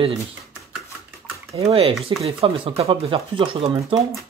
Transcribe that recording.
Les amis. Et ouais, je sais que les femmes elles sont capables de faire plusieurs choses en même temps.